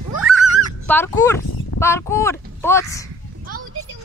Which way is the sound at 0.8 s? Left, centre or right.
Centre.